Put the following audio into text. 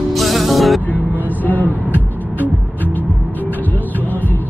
Myself. I just want you.